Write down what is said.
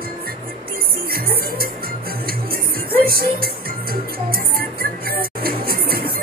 खुशी।